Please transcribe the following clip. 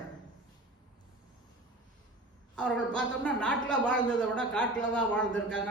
அவர்கள் பார்த்தோம்னா நாட்டில் வாழ்ந்ததை விட காட்டில் தான் வாழ்ந்திருக்காங்க.